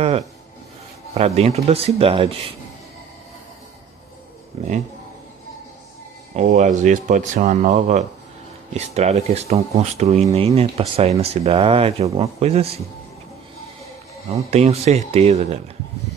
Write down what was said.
Para dentro da cidade, né? Ou às vezes pode ser uma nova estrada que estão construindo aí, né? Para sair na cidade, alguma coisa assim. Não tenho certeza, galera.